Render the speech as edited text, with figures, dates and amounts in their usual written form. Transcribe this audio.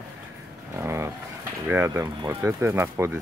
Вот. Рядом вот это находится.